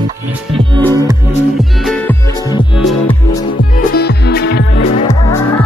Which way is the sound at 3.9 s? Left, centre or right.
Left.